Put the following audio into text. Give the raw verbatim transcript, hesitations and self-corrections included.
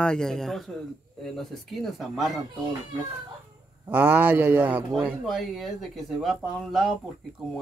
Ya, ya. Entonces en las esquinas amarran todos los bloques. Ah, ya, ya, bueno. Ahí no hay, es de que se va para un lado porque como